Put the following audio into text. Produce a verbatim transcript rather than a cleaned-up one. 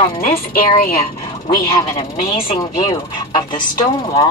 From this area, we have an amazing view of the stone wall.